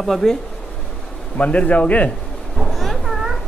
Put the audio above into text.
आप अभी मंदिर जाओगे?